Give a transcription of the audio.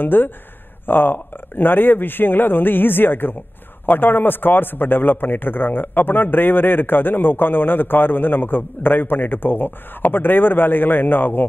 வந்து நிறைய விஷயங்களை அது வந்து ஈஸியாக்கிரும். அட்டானமஸ் கார்ஸ் இப்போ டெவலப் பண்ணிட்டு இருக்காங்க. அப்போனா டிரைவரே இருக்காது, நம்ம உட்காந்தோன்னா அந்த கார் வந்து நமக்கு டிரைவ் பண்ணிட்டு போகும். அப்போ டிரைவர் வேலைகள்லாம் என்ன ஆகும்?